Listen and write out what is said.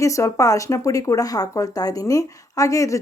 ಸ್ವಲ್ಪ ಅರಿಶಿನ ಪುಡಿ ಕೂಡ ಹಾಕ್ಕೊಳ್ತಾ ಇದ್ದೀನಿ. ಹಾಗೆ ಇದ್ರ